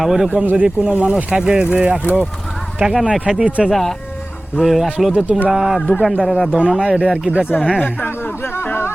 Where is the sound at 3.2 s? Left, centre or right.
Centre.